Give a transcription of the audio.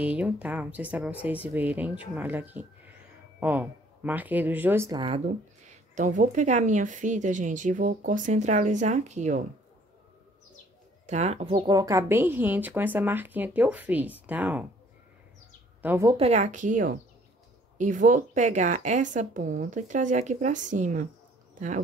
Tá? Não sei se dá pra vocês verem, deixa eu olhar aqui. Ó, marquei dos dois lados. Então, vou pegar a minha fita, gente, e vou concentralizar aqui, ó. Tá? Vou colocar bem rente com essa marquinha que eu fiz, tá, ó. Então, eu vou pegar aqui, ó, e vou pegar essa ponta e trazer aqui pra cima, tá?